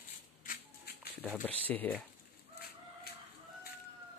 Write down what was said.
Sudah bersih ya.